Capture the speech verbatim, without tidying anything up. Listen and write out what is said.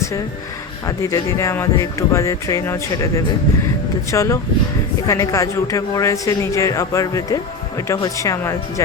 আর ধীরে ধীরে আমাদের একটু বাদে ট্রেনও ছেড়ে দেবে। তো চলো, এখানে কাজু উঠে পড়েছে নিজের আপার বেডে। ওইটা হচ্ছে আমার।